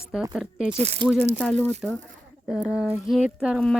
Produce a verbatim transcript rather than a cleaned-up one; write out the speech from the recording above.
असतं, तर त्याचे पूजन चालू होतं. तर हे तर.